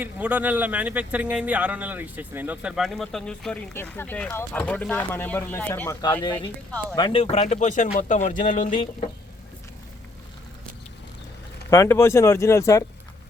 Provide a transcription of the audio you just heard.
మూడో నెలల మ్యానుఫ్యాక్చరింగ్ అయింది, ఆరో నెలల రిజిస్ట్రేషన్ అయింది. ఒకసారి బండి మొత్తం చూసుకోరు. ఇంట్రెస్ట్ ఉంటే ఆ బోర్డు మీద మా నెంబర్ ఉన్నాయి సార్, మాకు కాల్ చేయండి. బండి ఫ్రంట్ పొజిషన్ మొత్తం ఒరిజినల్ ఉంది. Front position original sir.